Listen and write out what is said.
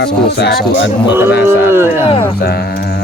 ธุ สาธุ อนุโมทนาสาธุ สา